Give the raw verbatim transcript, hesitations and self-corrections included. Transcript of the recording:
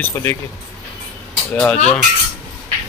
इसको लेके। अरे आ जाओ।